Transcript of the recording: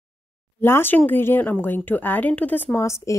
Last ingredient I'm going to add into this mask